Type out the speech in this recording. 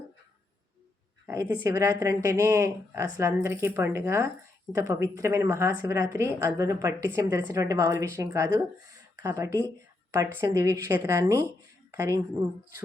అయితే శివరాత్రి అంటేనే అసలు అందరికీ పండుగ. ఇంత పవిత్రమైన మహాశివరాత్రి, అందులోనూ పట్టిసీమ దర్శనం అంటే మామూలు విషయం కాదు. కాబట్టి పట్టిసీమ దివ్యక్షేత్రాన్ని.